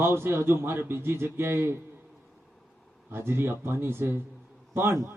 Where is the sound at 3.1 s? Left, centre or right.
Right.